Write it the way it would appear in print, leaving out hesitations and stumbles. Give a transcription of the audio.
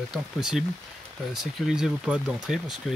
Tant que possible, sécurisez vos portes d'entrée parce que.